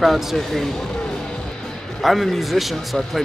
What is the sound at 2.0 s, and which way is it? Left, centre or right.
Speech, centre.